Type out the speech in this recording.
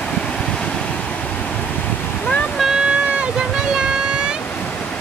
Mama, jang nailai.